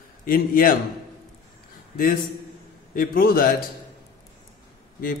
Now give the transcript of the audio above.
In M, this we prove that we